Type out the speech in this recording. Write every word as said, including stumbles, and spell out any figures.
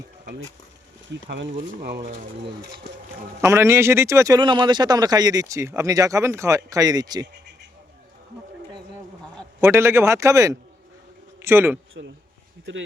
আপনি কি খাবেন বলুন, আমরা এনে দিচ্ছি। আমরা নিয়ে এসে দিচ্ছি, বা চলুন আমাদের সাথে, আমরা খাইয়ে দিচ্ছি। আপনি যা খাবেন খাওয়া- খাইয়ে দিচ্ছি। হোটেলে গিয়ে ভাত খাবেন? চলুন। চলুন ভিতরে।